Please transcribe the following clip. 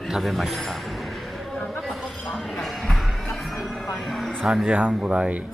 食べました。3時半ぐらい。